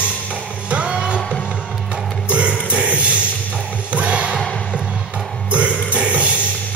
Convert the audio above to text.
Bück dich. Bück dich.